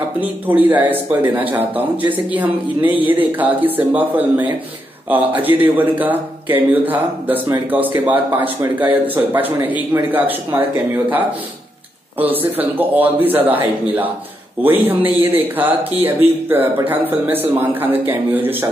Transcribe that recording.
अपनी थोड़ी राय इस पर देना चाहता हूं। जैसे कि हम इन्हें ये देखा कि सिम्बा फिल्म में अजय देवगन का कैमियो था 10 मिनट का, उसके बाद 5 मिनट का या सॉरी 5 मिनट 1 minute का अक्षय कुमार का कैमियो था और उससे फिल्म को और भी ज्यादा हाइप मिला। वही हमने ये देखा कि अभी पठान फिल्म में सलमान खान का कैमियो जो।